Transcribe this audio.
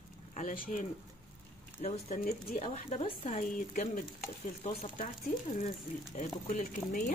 علشان لو استنيت دقيقة واحدة بس هيتجمد في الطاسه بتاعتي. هنزل بكل الكمية.